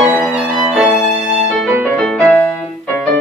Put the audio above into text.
(no speech)